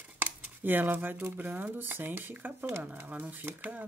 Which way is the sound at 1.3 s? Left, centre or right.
Right.